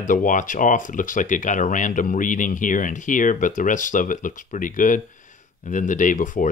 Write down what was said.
The watch off, it looks like it got a random reading here and here, but the rest of it looks pretty good. And then the day before.